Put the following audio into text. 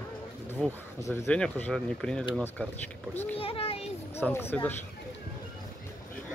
В двух заведениях уже не приняли у нас карточки польские. Санкции даже.